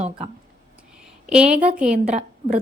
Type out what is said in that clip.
നോക്കാം. ഏകകേന്ദ്ര.